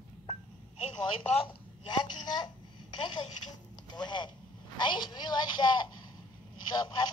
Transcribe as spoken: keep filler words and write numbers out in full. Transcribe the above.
Hey, Lollipop. Yeah, Peanut? Can I tell you something? Go ahead. I just realized that the platform.